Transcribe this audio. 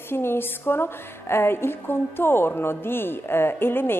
Definiscono il contorno di elementi.